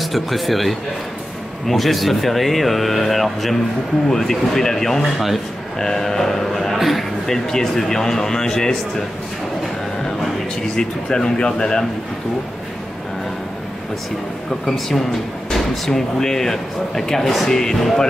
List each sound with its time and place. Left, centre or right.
0.0 s speech: centre
10.8 s speech: centre
14.7 s speech: centre